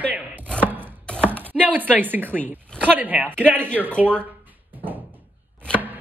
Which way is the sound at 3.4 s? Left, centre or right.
Right.